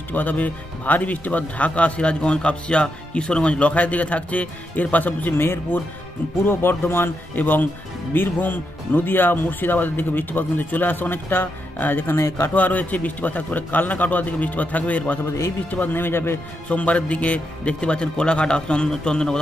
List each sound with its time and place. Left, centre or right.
0.1 s speech: left
5.4 s speech: left
7.3 s speech: left
15.7 s speech: left
16.6 s speech: left